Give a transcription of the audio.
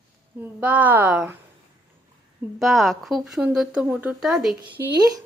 বাহ বাহ, খুব সুন্দর তো মোটুটা, দেখি।